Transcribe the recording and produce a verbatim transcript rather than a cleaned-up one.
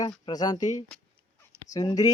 Prashanti Sundari.